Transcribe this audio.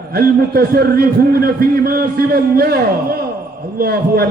അൽ മുതസർരിഫൂന ഫീമാ സിവല്ലാഹ്, അല്ലാഹു.